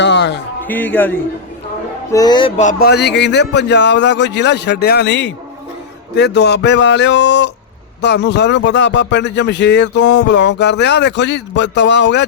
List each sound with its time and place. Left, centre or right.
0.0 s a sound: left
0.7 s a man's voice: centre
2.1 s speech: centre; by 12.2 s left